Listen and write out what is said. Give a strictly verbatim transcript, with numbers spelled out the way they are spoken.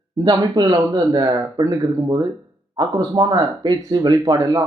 இந்த அமைப்புகளை வந்து அந்த பெண்ணுக்கு இருக்கும்போது ஆக்ரோஷமான பேச்சு வெளிப்பாடு எல்லாம்.